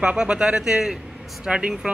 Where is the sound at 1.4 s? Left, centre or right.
Right.